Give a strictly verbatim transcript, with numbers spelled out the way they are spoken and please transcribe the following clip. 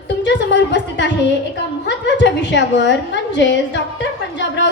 तुमच्यासमोर उपस्थित आहे एका महत्त्वाच्या विषयावर, म्हणजेच डॉक्टर पंजाबराव.